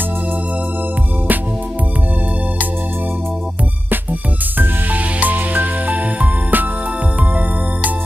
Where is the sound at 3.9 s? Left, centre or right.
Right.